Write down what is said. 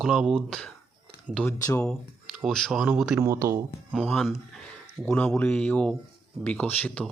শৃঙ্খলাবোধ, ধৈর্য ও সহানুভূতির মতো মহান গুণাবলীও বিকশিত।